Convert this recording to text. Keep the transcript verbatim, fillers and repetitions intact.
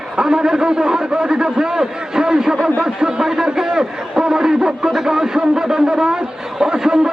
আমাদেরকে উপহার করে দিতেছে, সেই সকল দর্শক ভাইদেরকে কমিটির পক্ষ থেকে অসংখ্য ধন্যবাদ, অসংখ্য।